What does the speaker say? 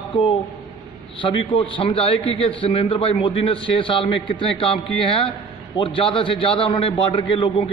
आपको सभी को समझ आए कि नरेंद्र भाई मोदी ने 6 साल में कितने काम किए हैं और ज़्यादा से ज़्यादा उन्होंने बॉर्डर के लोगों के।